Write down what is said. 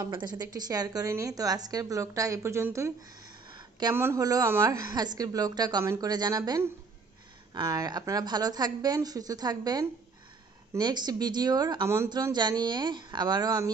আপনাদের সাথে একটু শেয়ার করে নিই। তো আজকের ব্লগটা এ পর্যন্তই। কেমন হলো আমার আজকের ব্লগটা কমেন্ট করে জানাবেন। আর আপনারা ভালো থাকবেন, সুস্থ থাকবেন। নেক্সট ভিডিওর আমন্ত্রণ জানিয়ে আবারও আমি।